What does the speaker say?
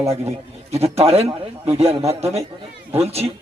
লাগবে। যদি পারেন মিডিয়ার মাধ্যমে বলছি।